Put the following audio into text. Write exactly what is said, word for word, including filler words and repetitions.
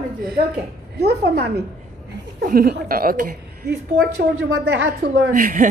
Do it. Okay, do it for mommy. Oh, okay. These poor children, what they had to learn.